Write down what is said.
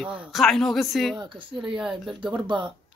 Qaac inooga sii. Waa ka siinayaa, gabar baa.